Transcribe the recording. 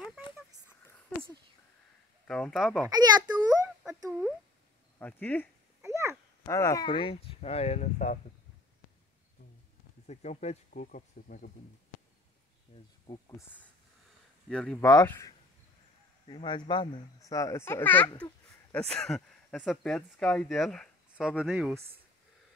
Então tá bom. Ali, ó, tu. Aqui? Ali, ó. Ah, na frente. Ah, é, nessa árvore. Isso aqui é um pé de coco, ó, pra você como é que é bonito. Pé de cocos. E ali embaixo tem mais banana. Essa pedra, se cair dela, sobra nem osso.